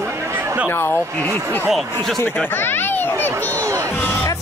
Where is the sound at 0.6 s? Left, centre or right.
Left.